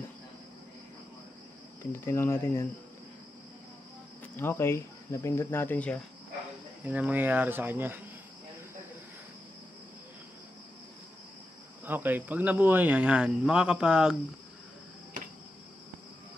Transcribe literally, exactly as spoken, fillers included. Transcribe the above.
Pindutin lang natin yan. Okay, napindot natin siya. Yan ang mangyayari sa kanya. Okay, pag nabuhay niya yan, makakapag